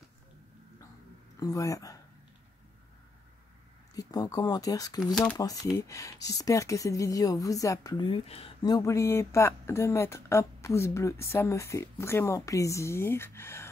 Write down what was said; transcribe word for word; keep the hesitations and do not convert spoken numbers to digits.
Voilà. Dites-moi en commentaire ce que vous en pensez. J'espère que cette vidéo vous a plu. N'oubliez pas de mettre un pouce bleu, ça me fait vraiment plaisir.